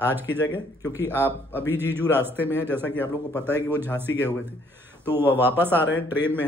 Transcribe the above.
आज की जगह, क्योंकि आप अभी जीजू रास्ते में है, जैसा कि आप लोगों को पता है कि वो झांसी गए हुए थे, तो वो वापस आ रहे हैं, ट्रेन में।